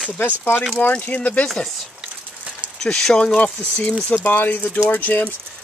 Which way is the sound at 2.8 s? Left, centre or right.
Centre.